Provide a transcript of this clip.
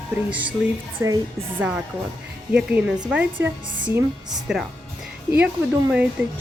Прийшли в цей заклад, який називається «Сім страв». І як ви думаєте,